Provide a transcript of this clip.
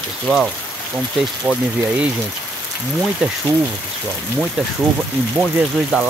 Pessoal, como vocês podem ver aí, gente, muita chuva, pessoal, muita chuva em Bom Jesus da